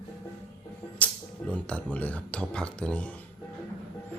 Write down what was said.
โดนตัดหมดเลยครับท่อพักตัวนี้